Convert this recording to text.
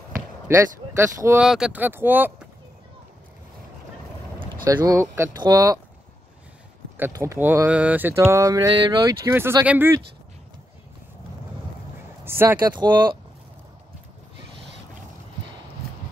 Laisse, 4-3, 4-3. Ça joue 4-3. 4-3 pour cet homme. Vlahovic qui met son cinquième but. 5-3.